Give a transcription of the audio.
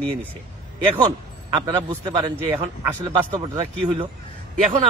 নিয়ে নিছে। এখন আপনারা বুঝতে পারেন যে এখন আসলে বাস্তবতা কি হইলো। এখন।